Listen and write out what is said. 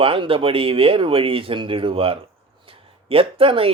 வாழ்ந்தபடி வேறு வழி சென்றிடுவார். எத்தனை